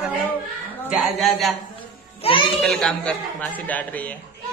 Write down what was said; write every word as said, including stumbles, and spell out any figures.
जा जा जा जल्दी से पहले काम कर, मासी डांट रही है।